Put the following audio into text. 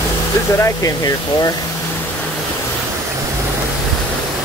This is what I came here for.